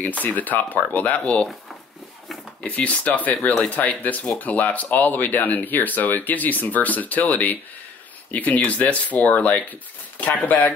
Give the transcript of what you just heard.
You can see the top part. Well, that will, if you stuff it really tight, this will collapse all the way down into here. So it gives you some versatility. You can use this for like tackle bag.